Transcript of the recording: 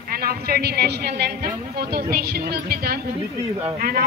And after the national anthem, photo session will be done. And